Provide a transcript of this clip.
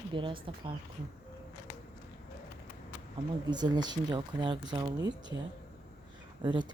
Biraz da farklı. Ama güzelleşince o kadar güzel oluyor ki. Öğretim.